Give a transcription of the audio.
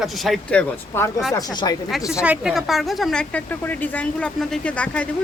160 টাকা গজ, পার গজ 160। 160 টাকা পার গজ। আমরা একটা একটা করে ডিজাইনগুলো আপনাদেরকে দেখাই দেবো।